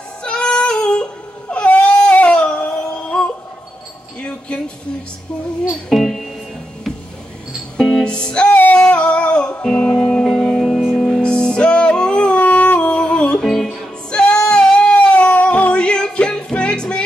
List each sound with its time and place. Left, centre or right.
0.2 s female singing: centre
1.5 s baby cry: left
2.8 s synthetic singing: centre
4.2 s a sound: left
5.6 s music: centre
5.9 s music: centre
7.7 s music: centre
8.5 s female singing: left
8.9 s humming: left
9.7 s music: centre
12.4 s a sound: left
13.4 s music: centre
14.2 s singing: centre